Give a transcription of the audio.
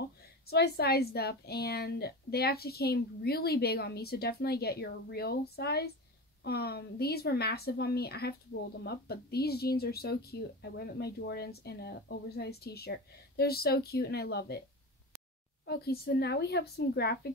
So I sized up and they actually came really big on me, so definitely get your real size. These were massive on me. I have to roll them up, but these jeans are so cute. I wear them with my Jordans and an oversized t-shirt. They're so cute and I love it. Okay, so now we have some graphic